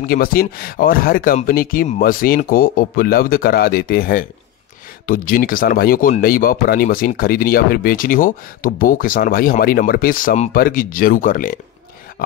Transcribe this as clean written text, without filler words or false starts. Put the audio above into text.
की मशीन और हर कंपनी की मशीन को उपलब्ध करा देते हैं। तो जिन किसान भाइयों को नई व पुरानी मशीन खरीदनी या फिर बेचनी हो तो वो किसान भाई हमारी नंबर पे संपर्क जरूर कर लें।